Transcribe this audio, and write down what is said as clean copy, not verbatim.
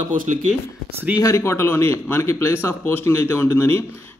పోస్టులకి శ్రీహరికోటలోని మనకి place of posting అయితే ఉంటుందని.